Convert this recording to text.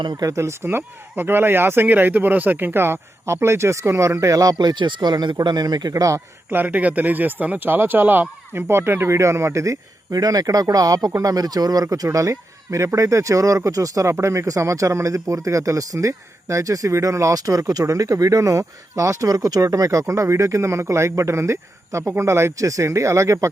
మనం ఇక్కడ తెలుసుకుందాం. ఒకవేళ యాసంగి రైతు భరోసాకి ఇంకా అప్లై చేసుకుని వారుంటే ఎలా అప్లై చేసుకోవాలనేది కూడా నేను మీకు ఇక్కడ క్లారిటీగా తెలియజేస్తాను. చాలా చాలా ఇంపార్టెంట్ వీడియో అనమాట ఇది. వీడియోని ఎక్కడా కూడా ఆపకుండా మీరు చివరి వరకు చూడాలి. మీరు ఎప్పుడైతే చివరి వరకు చూస్తారో అప్పుడే మీకు సమాచారం అనేది పూర్తిగా తెలుస్తుంది. దయచేసి వీడియోను లాస్ట్ వరకు చూడండి. ఇక వీడియోను లాస్ట్ వరకు చూడటమే కాకుండా వీడియో కింద మనకు లైక్ బటన్ ఉంది, తప్పకుండా లైక్ చేసేయండి. అలాగే.